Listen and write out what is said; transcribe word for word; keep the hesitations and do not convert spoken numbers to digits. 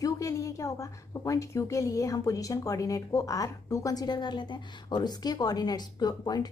Q के लिए क्या होगा, तो पॉइंट Q के लिए हम पोजीशन कोऑर्डिनेट को are to consider कर लेते हैं और उसके कोऑर्डिनेट्स पॉइंट।